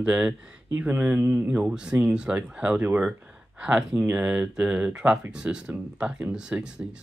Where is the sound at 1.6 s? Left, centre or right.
Centre.